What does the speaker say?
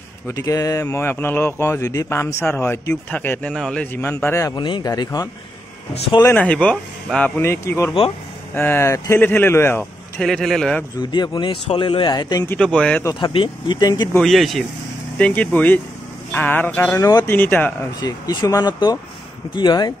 গতিকে মই আপোনালোকক কওঁ, যদি পামচাৰ হয়, টিউব থাকে, তেনেহ'লে যিমান পাৰে আপুনি গাড়ীখন চলে নাহিব বা আপুনি কি কৰিব, ঠেলে ঠেলে লৈ আহক, ঠেলে ঠেলে লৈ আহক। যদি আপুনি চলে লৈ আহে, টেংকিটো বহে, তথাপি ই টেংকিত বহি আহিছিল, টেংকিত বহি অহাৰ কাৰণেও তিনিটা হৈছে। কিছুমানতো কি হয়।